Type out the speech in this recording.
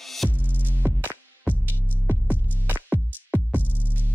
(no speech)